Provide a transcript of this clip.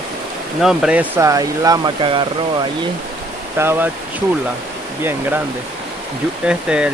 No, hombre, esa ilama que agarró allí estaba chula, bien grande. El